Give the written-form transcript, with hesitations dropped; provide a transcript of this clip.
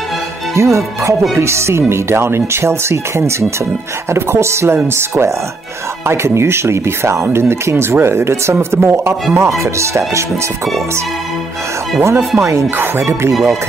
You have probably seen me down in Chelsea, Kensington, and of course Sloane Square. I can usually be found in the King's Road at some of the more upmarket establishments, of course. One of my incredibly well